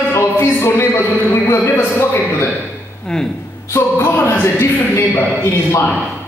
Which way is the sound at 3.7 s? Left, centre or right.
Left.